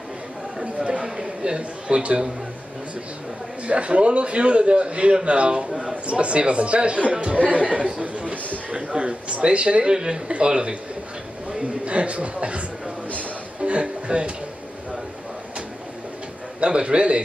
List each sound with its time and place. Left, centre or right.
1.0 s a sound: centre
1.9 s speech: right
3.6 s a man's voice: right
8.7 s a man's voice: right
9.8 s speech: right
10.2 s a man's voice: right
11.8 s speech: right
13.6 s music: right
16.5 s a man's voice: right